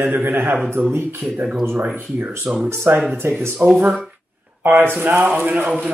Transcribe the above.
Then they're gonna have a delete kit that goes right here. So I'm excited to take this over. All right, so now I'm gonna open